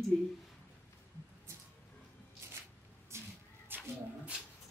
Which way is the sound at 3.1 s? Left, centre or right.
Right.